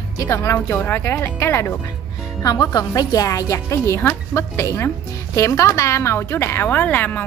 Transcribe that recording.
Chỉ cần lau chùi thôi cái là được, không có cần phải chà giặt cái gì hết, bất tiện lắm. Thì em có ba màu chủ đạo á, là màu.